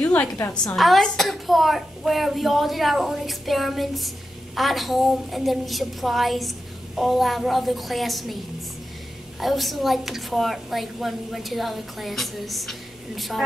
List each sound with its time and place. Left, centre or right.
0.0 s a sound: centre
0.7 s a woman's voice: centre
9.4 s a woman's voice: centre